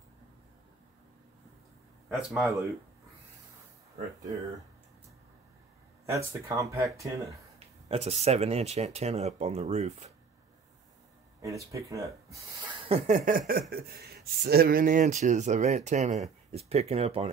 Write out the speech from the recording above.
That's my loop right there. That's the COMPACtenna. That's a 7-inch antenna up on the roof. And it's picking up. 7 inches of antenna is picking up on